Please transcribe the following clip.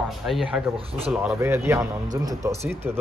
عن اي حاجة بخصوص العربية دي، عن أنظمة التقسيط.